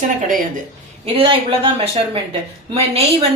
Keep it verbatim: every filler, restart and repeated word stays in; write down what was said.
கிடையாது. இதுதான், இவ்வளோதான் மெஷர்மெண்ட்டு. நெய் வந்து.